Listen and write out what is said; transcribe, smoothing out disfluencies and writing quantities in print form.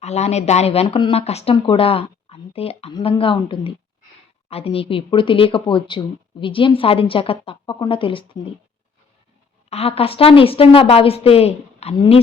అలానే దాని వెనుకున్న కష్టం కూడా అంతే అందంగా ఉంటుంది. అది నీకు ఇప్పుడు తెలియకపోవచ్చు, విజయం సాధించాక తప్పకుండా తెలుస్తుంది. ఆ కష్టాన్ని ఇష్టంగా భావిస్తే అన్నీ.